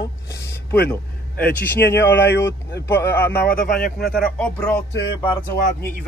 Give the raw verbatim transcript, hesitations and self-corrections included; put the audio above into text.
Płynu. E, Ciśnienie oleju, po, a naładowanie akumulatora, obroty bardzo ładnie i